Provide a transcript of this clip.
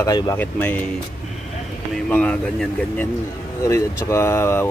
Kayo bakit may mga ganyan-ganyan red at saka.